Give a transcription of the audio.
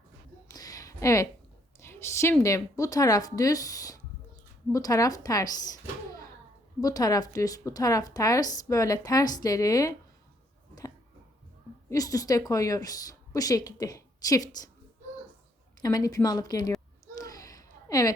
Evet. Şimdi bu taraf düz, bu taraf ters. Bu taraf düz, bu taraf ters. Böyle tersleri üst üste koyuyoruz. Bu şekilde çift. Hemen ipimi alıp geliyorum. Evet.